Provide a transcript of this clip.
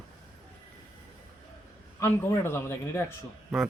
Uncommon একটা জামা দেখেন, এটা 100। মাত্র।